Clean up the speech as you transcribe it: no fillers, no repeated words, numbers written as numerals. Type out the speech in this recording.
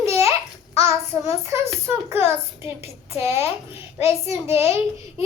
Şimdi ağzımıza sokuyoruz pipeti ve şimdi.